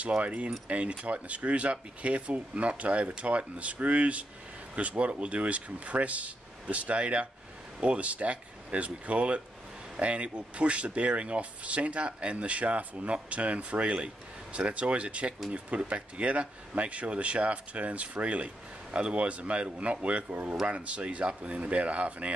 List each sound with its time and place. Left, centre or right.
0.2 s speech: right